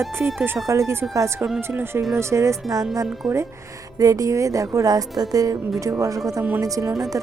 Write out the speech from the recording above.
তো সকালে কিছু কাজকর্ম ছিল, সেগুলো সেরে স্নান ধান করে রেডি হয়ে দেখো রাস্তাতে ভিডিও করার কথা মনে ছিল না, তো।